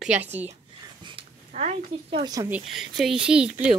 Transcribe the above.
Plushie. I just saw something. So you see he's blue.